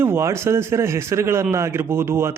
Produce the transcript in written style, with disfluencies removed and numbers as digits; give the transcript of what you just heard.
Ward ಸದಸ್ಯರ ಹೆಸರುಗಳನ್ನಾಗಿರಬಹುದು.